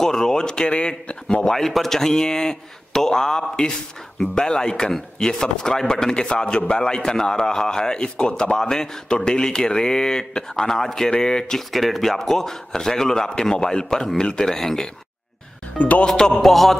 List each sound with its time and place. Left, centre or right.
0.0 s a man's voice: centre
1.5 s a man's voice: centre
11.7 s a man's voice: centre
15.8 s a man's voice: left
16.1 s a man's voice: centre